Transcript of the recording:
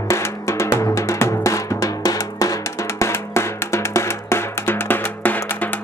(no speech)